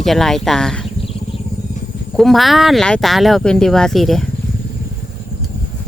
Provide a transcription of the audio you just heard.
จะลายตา คุ้มพานหลายตาแล้วเป็นดีว่าสิเด้